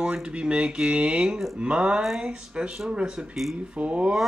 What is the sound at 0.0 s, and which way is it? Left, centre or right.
Speech, centre.